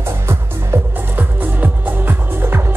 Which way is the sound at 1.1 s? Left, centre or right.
Right.